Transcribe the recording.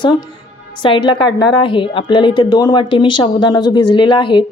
साईडला काढणार आहे. आपल्याला इथे 2 वाटी मी साबुदाणा जो भिजलेला आहे.